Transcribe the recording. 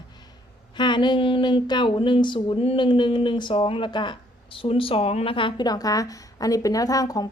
51 19 10 11 12 แล้วก็ 02 นะคะ พี่น้องคะ อันนี้เป็นแนวทางของ